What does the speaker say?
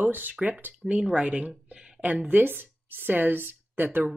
Script mean writing, and this says that the